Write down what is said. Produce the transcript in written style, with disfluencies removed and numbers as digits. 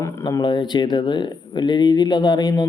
നമ്മൾ ചെയ്തത്. വലിയ രീതിയിൽ അത് അറിയുന്ന.